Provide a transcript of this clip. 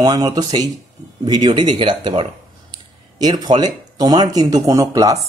সময় মতো সেই ভিডিওটি দেখে রাখতে পারো। এর ফলে তোমার কিন্তু কোনো ক্লাস